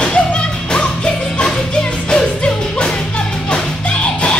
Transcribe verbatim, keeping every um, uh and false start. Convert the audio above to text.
You run, hold kisses, lots of tears, you still wouldn't love me more. Now you do.